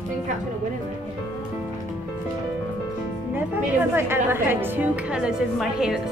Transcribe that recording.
Never have I ever had two colours in my hair at the